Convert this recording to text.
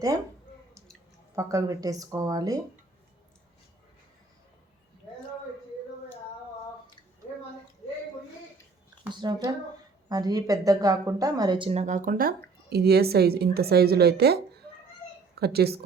అయితే పక్కకు పెట్టేసుకోవాలి. చూసినా ఫ్రెండ్, మరీ పెద్దగా కాకుండా మరీ చిన్న కాకుండా ఇదే సైజు, ఇంత సైజులో అయితే కట్ చేసుకో.